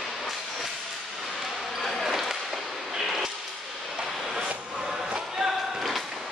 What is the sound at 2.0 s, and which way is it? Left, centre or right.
Basketball bounce, centre.